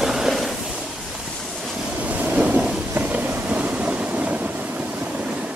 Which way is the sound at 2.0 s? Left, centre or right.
Right.